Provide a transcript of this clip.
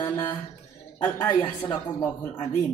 Al-ayah sadaqallahul azim.